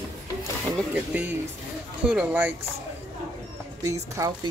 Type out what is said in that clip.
Look at these. Poodle likes these coffee.